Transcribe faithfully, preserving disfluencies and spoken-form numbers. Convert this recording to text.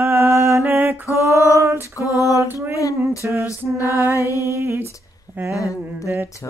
On a cold, cold winter's night, and the